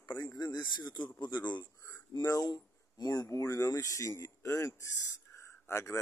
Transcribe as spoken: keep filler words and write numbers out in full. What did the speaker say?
Para engrandecer o Todo-Poderoso. Não murmure, não me xingue. Antes, agradeça.